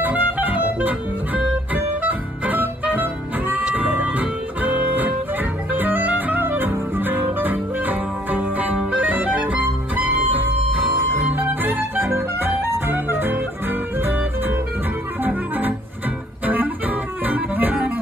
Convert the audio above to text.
(no speech)